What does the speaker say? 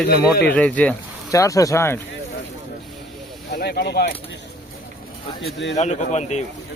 મોટી સાઈઝ છે, 460. ભગવાન દેવ.